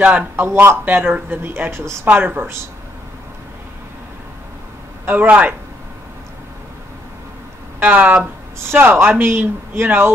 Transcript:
Done a lot better than The Edge of the Spider-Verse. All right. So, I mean, you know,